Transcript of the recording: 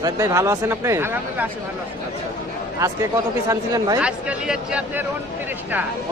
জাহিদ ভাই ভালো আছেন আপনি? আলহামদুলিল্লাহ আছি, ভালো আছি। আচ্ছা, আজকে কত পিস আনছিলেন ভাই? আজকে নিয়েছি আপনার 29টা।